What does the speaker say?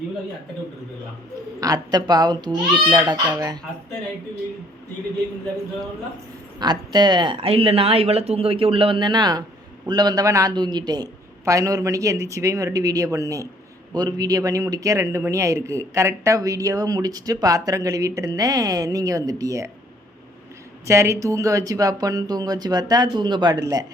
இவ்வளோ அத்தை விட்டுருக்கலாம். அத்தை பாவம் தூங்கிட்டுல அடக்கவ. அத்தை நைட்டு வீடு வீடு க்ளீன் பண்ணி சொன்னாங்களா? அத்தை இல்லை, நான் இவளை தூங்க வைக்க உள்ளே வந்தேன்னா, உள்ளே வந்தவ நான் தூங்கிட்டேன். 11 மணிக்கு எந்திரிச்சு போய் மறுபடியும் வீடியோ பண்ணேன். ஒரு வீடியோ பண்ணி முடிக்க 2 மணி ஆயிருக்கு. கரெக்டாக வீடியோவை முடிச்சுட்டு பாத்திரம் கழுவிட்டு இருந்தேன், நீங்கள் வந்துட்டீங்க. சரி தூங்க வச்சு பார்ப்போன்னு தூங்க வச்சு பார்த்தா தூங்க பாடில்ல.